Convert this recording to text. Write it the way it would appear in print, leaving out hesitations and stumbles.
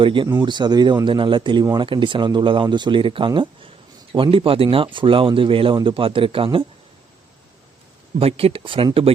வரைக்கும் 100% வந்து நல்ல தெளிவான கண்டிஷனில் வந்து உள்ளதாக வந்து சொல்லியிருக்காங்க. வண்டி பார்த்தீங்கன்னா ஃபுல்லாக வந்து வேலை வந்து பார்த்துருக்காங்க. Bucket front.